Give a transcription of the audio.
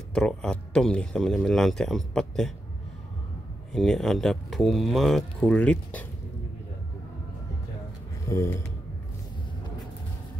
Metro Atom nih teman-teman, lantai 4 ya. Ini ada Puma kulit.